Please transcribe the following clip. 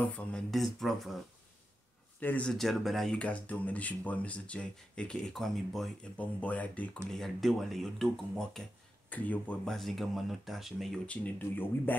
Man, this brother. Ladies and gentlemen, how you guys doing, man? This your boy, Mr. J, aka Kwame Boy, Ebong Boy, Adekunle, Adewale, Yodogun Woke, Creole Boy, Bazinga Manotasha, man, yo, Chinedu, yo, we back.